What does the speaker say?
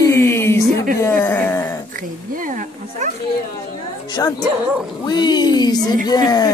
Oui, c'est bien. Très bien. Chante. Oui, c'est bien.